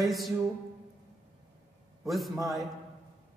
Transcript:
Praise you with my